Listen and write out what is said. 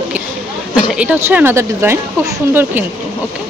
আচ্ছা, এটা হচ্ছে অ্যানাদার ডিজাইন, খুব সুন্দর কিন্তু। ওকে।